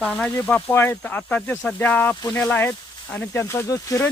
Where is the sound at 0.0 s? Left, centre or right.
Centre.